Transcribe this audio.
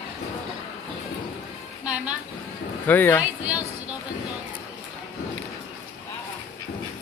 买吗？可以啊。一直要10多分钟。